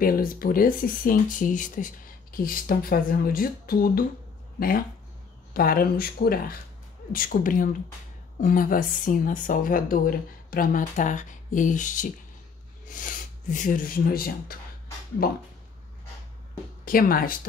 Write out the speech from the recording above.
Por esses cientistas que estão fazendo de tudo, né, para nos curar, descobrindo uma vacina salvadora para matar este vírus nojento. Bom, que mais?